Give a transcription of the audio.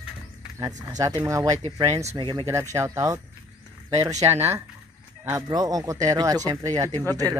At sa ating mga whitey friends, mega mega love shoutout. By Rosiana, Bro Oncotero, at syempre yung ating videographer.